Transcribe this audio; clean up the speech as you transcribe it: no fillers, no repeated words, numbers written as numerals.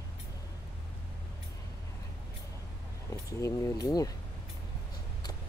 Aqui miolinho.